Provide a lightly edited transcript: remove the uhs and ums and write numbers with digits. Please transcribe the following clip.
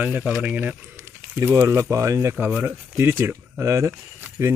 പാലിന്റെ കവറിങ്ങനെ ഇതുപോലുള്ള പാലിന്റെ കവറ് തിരിച്ചിടും. അതായത്.